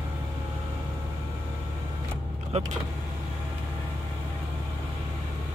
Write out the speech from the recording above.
Hop.